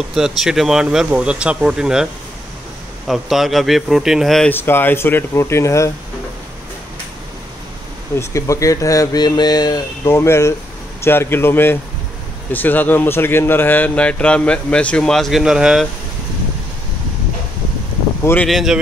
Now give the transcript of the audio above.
बहुत अच्छी डिमांड में और बहुत अच्छा प्रोटीन है। अवतार का वे प्रोटीन है, इसका आइसोलेट प्रोटीन है। इसकी बकेट है वे में 2 में 4 किलो में। इसके साथ में मसल गेनर है, नाइट्रा massive mass gainer है। पूरी रेंज।